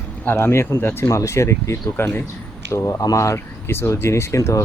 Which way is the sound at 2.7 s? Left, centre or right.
Left.